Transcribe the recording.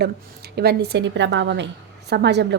ఇవన్నీ శని ప్రభావమే. సమాజంలో.